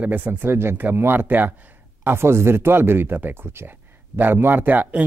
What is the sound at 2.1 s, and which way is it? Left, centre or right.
Speech, right.